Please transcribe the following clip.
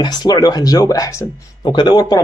نحصلوا على واحد الجواب أحسن. Donc هذا هو.